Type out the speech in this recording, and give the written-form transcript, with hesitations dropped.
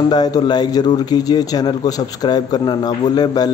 पसंद आए तो लाइक ज़रूर कीजिए, चैनल को सब्सक्राइब करना ना भूलें, बेल।